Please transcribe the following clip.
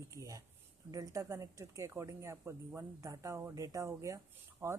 किया है। तो डेल्टा कनेक्टेड के अकॉर्डिंग आपका गिवन डेटा हो गया और।